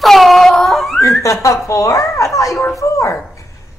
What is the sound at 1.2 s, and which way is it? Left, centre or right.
A child's voice, left.